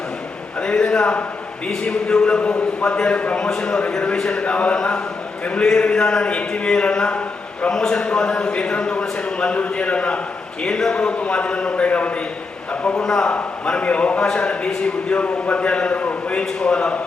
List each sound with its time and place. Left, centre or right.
0.6 s a man's voice: centre
13.0 s speech: centre
13.7 s a man's voice: left